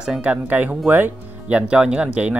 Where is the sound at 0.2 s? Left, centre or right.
Right.